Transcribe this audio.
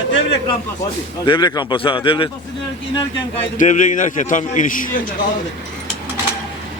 Devrek rampası. Devrek rampası ha, devrek. Rampası inerken kaydım. Devrek inerken tam iniş.